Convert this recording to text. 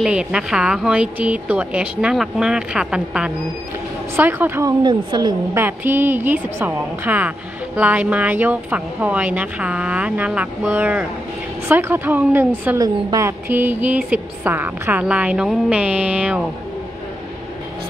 เลดนะคะห้อยจี้ตัว H น่ารักมากค่ะตันตัน สร้อยคอทอง1สลึงแบบที่22ค่ะลายมาโยกฝังพลอยนะคะน่ารักเวอร์สร้อยคอทอง1สลึงแบบที่23ค่ะลายน้องแมว